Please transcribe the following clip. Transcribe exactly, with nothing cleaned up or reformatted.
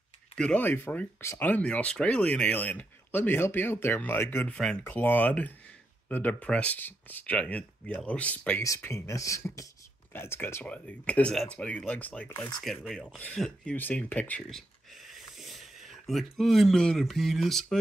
G'day, folks. I'm the Australian alien. Let me help you out there, my good friend Claude, the depressed giant yellow space penis. That's because what, because that's what he looks like. Let's get real. You've seen pictures. Like, I'm not a penis.